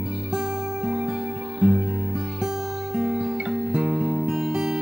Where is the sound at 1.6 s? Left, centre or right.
Centre.